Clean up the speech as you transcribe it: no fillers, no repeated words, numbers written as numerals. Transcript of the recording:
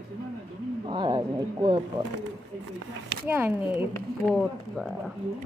Ay, mi cuerpo. Ya ni importa.